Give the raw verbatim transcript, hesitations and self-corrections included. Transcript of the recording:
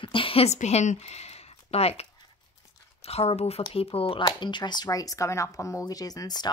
It has been like horrible for people, like interest rates going up on mortgages and stuff.